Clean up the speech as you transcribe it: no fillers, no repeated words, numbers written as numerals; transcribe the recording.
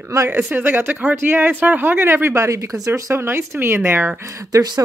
As soon as I got to Cartier, I started hugging everybody because they're so nice to me in there. They're so